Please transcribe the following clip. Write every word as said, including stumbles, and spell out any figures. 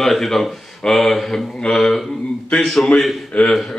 Знаєте, там, е, е, те, що ми е,